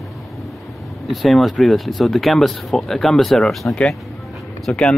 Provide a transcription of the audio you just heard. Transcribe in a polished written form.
The same as previously. So the CANbus errors, okay? So CAN